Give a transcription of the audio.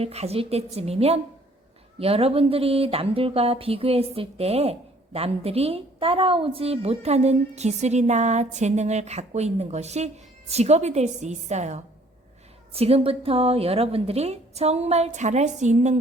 가질 때쯤이면 여러분들이 남들과 비교했을 때 남들이 따라오지 못하는 기술이나 재능을 갖고 있는 것이 직업이 될 수 있어요. 지금부터 여러분들이 정말 잘할 수 있는